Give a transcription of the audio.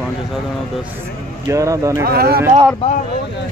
5, 7, 9, 10, 11 दाने ठहरे हुए हैं।